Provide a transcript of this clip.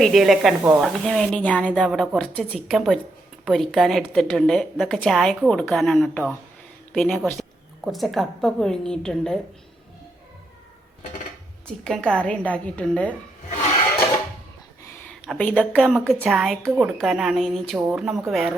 വീഡിയോയിലേക്കാണ് പോവാം. അതിന് വേണ്ടി ഞാനിത് അവിടെ കുറച്ച് ചിക്കൻ പൊരിക്കാൻ എടുത്തിട്ടുണ്ട്. ഇതൊക്കെ ചായക്ക് കൊടുക്കാനാണ് കേട്ടോ. പിന്നെ കുറച്ച് കുറച്ച് കപ്പ പുഴുങ്ങിയിട്ടുണ്ട്. ചിക്കൻ കറി ഉണ്ടാക്കിയിട്ടുണ്ട്. അപ്പോൾ ഇതൊക്കെ നമുക്ക് ചായക്ക് കൊടുക്കാനാണ്. ഇനി ചോറ് നമുക്ക് വേറെ.